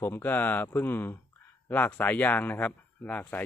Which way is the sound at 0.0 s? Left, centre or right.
Left.